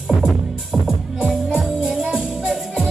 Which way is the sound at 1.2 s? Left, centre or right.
Right.